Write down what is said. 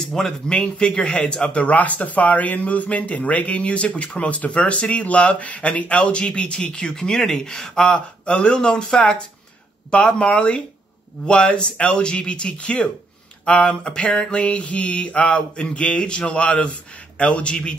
One of the main figureheads of the Rastafarian movement in reggae music, which promotes diversity, love, and the LGBTQ community. A little known fact, Bob Marley was LGBTQ. Apparently, he engaged in a lot of LGBT.